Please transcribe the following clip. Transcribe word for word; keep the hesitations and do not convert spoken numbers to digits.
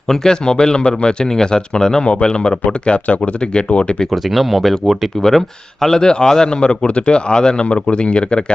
In case mobile number வச்சு நீங்கள் search பண்ணுறதுனா மொபைல் நம்பரை போட்டு கேப்சா கொடுத்துட்டு கெட் ஓடிபி கொடுத்தீங்கன்னா மொபைலுக்கு ஓடிபி வரும். அல்லது ஆதார் நம்பரை கொடுத்துட்டு ஆதார் நம்பர் கொடுத்து இங்கே இருக்கிற.